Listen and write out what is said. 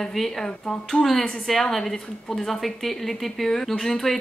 Avait tout le nécessaire, on avait des trucs pour désinfecter les TPE. Donc je nettoyais.